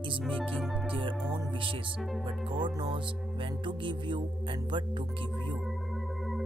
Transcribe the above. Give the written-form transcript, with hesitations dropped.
Is making their own wishes, but God knows when to give you and what to give you.